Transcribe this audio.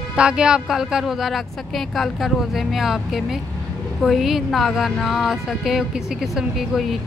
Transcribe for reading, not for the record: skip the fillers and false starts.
ताकि आप कल का रोज़ा रख सकें। कल का रोज़े में आपके में कोई नागा ना आ सके, किसी किस्म की कोई।